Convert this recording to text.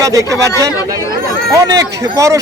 দেখতে পাচ্ছেন অনেক বড়।